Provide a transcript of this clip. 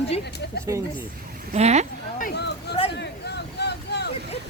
Change. Eh?